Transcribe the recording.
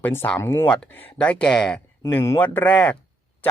เป็น 3 งวด ได้แก่ 1 งวดแรก